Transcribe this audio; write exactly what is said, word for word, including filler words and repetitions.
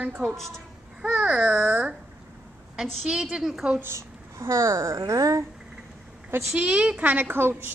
Coached her, and she didn't coach her, but she kind of coached.